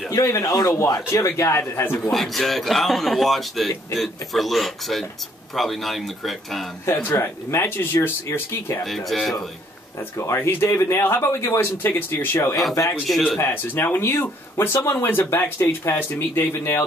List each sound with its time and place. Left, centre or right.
0.1 s a man's voice: left
0.9 s speech: left
1.6 s speech: left
2.0 s speech: centre
6.9 s speech: left
8.8 s speech: centre
10.1 s speech: left
13.0 s speech: centre
13.4 s speech: left